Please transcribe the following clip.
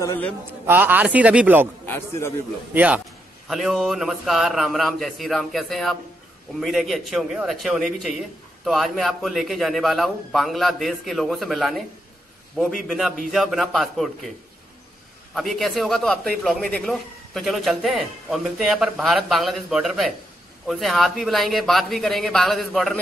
RC Ravi blog. RC Ravi blog. या hello, नमस्कार, राम राम, जय श्री राम। कैसे हैं आप? उम्मीद है कि अच्छे होंगे और अच्छे होने भी चाहिए। तो आज मैं आपको लेके जाने वाला हूँ बांग्लादेश के लोगों से मिलाने, वो भी बिना वीजा बिना पासपोर्ट के। अब ये कैसे होगा तो आप तो ये ब्लॉग में देख लो। तो चलो चलते हैं और मिलते हैं यहाँ पर भारत बांग्लादेश बॉर्डर पे। उनसे हाथ भी मिलाएंगे, बात भी करेंगे बांग्लादेश बॉर्डर में।